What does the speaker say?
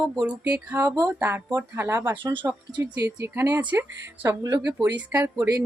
গরুকে খাওয়াবো, তারপর থালা বাসন সব কিছু যে যেখানে আছে সবগুলোকে পরিষ্কার করে।